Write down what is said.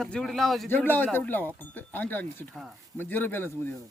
जेवढी लावायची. जेवढं लावा तेवढं लावा, फक्त अंगठा अंगठा. मग झिरो बॅलन्स मध्ये येतात.